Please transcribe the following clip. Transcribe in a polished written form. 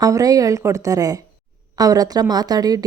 ಅವರೇ ಹೇಳ್ಕೊಡ್ತಾರೆ. ಅವ್ರ ಹತ್ರ ಮಾತಾಡಿ.